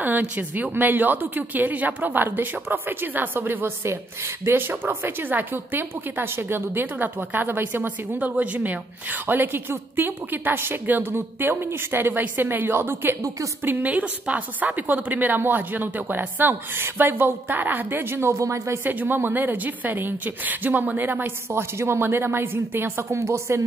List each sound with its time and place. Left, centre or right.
0.0 s a woman's voice: right
18.9 s a woman's voice: right